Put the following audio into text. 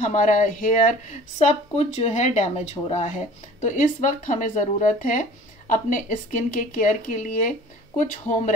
हमारा हेयर, सब कुछ जो है डैमेज हो रहा है। तो इस वक्त हमें ज़रूरत है अपने स्किन के केयर के लिए कुछ होम।